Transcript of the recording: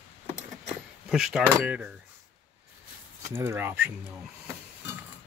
Push start it, or it's another option though.